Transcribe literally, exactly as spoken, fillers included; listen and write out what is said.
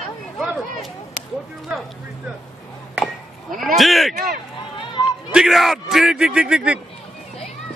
Robert, go to your left, three steps. Dig! Dig it out! Dig, dig, dig, dig, dig.